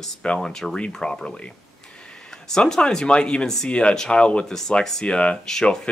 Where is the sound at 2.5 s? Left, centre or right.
Centre.